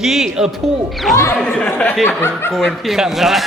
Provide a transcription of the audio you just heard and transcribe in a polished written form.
พี่เออผู้ พี่กูเป็นพี่มึงก็ได้